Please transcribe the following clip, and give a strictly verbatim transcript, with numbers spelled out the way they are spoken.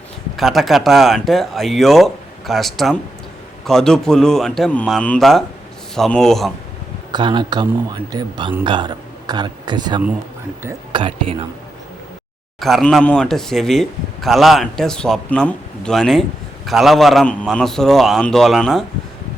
కటకట అంటే అయ్యో కష్టం. కదుపులు అంటే మంద, సమూహం. కనకము అంటే బంగారం. కర్కశము అంటే కఠినం. కర్ణము అంటే చెవి. కల అంటే స్వప్నం, ధ్వని. కలవరం మనసులో ఆందోళన.